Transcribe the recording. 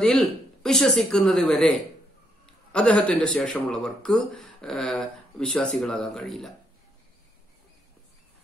വിശ്വസിക്കുന്നത് വരെ അദ്ദേഹത്തിന്റെ ശേഷമുള്ളവർക്ക് വിശ്വാസികളാകാൻ കഴിയില്ല.